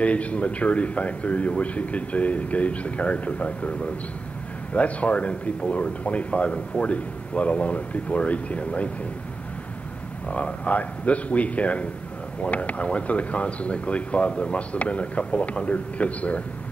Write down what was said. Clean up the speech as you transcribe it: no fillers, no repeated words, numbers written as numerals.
Gauge the maturity factor, you wish you could gauge the character factor, but that's hard in people who are 25 and 40, let alone in people who are 18 and 19. This weekend, when I went to the concert in the Glee Club, there must have been a couple of hundred kids there.